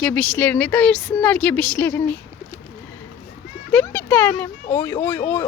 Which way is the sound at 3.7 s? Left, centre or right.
Centre.